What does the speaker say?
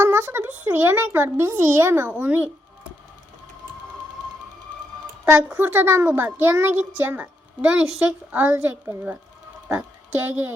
Masada bir sürü yemek var. Bizi yeme onu. Bak kurt adam bu bak. Yanına gideceğim bak. Dönüşecek, alacak beni bak. Bak GG.